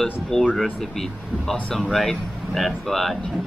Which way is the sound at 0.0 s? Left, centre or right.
Centre.